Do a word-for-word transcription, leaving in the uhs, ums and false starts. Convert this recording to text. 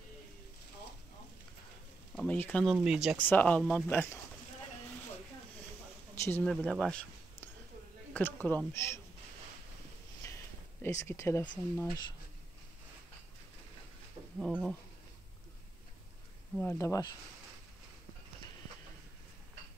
Ama yıkanılmayacaksa almam ben. Çizme bile var. kırk kronmuş. Eski telefonlar. Oo. Var da var.